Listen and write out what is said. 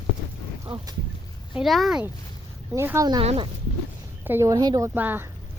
เอา ไม่ได้ อันนี้เข้าน้ำอ่ะ จะโยนให้โดนปลา